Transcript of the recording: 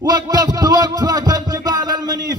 وقفت وقفة كالجبال المنيفة.